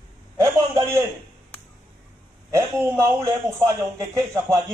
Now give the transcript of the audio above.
Hebu angalieni, hebu umaule, hebu fanya ungekesha kwa ajili.